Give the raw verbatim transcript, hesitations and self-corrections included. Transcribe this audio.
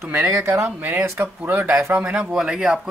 तो मैंने क्या करा, मैंने इसका पूरा जो डायफ्राम है ना वो अलग ही आपको।